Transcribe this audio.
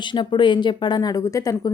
వచ్చినప్పుడు ఏం చెప్పాడని అడిగితే తనకు.